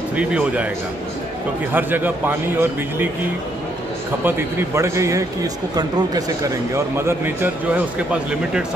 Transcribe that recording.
3 भी हो जाएगा, क्योंकि हर जगह पानी और बिजली की खपत इतनी बढ़ गई है कि इसको कंट्रोल कैसे करेंगे। और मदर नेचर जो है उसके पास लिमिटेड।